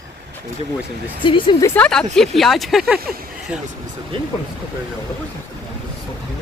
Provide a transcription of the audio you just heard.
Эти 80. Ці 80, а ті 5. Что 80? Я не помню, сколько я взял. Да 80, по-моему.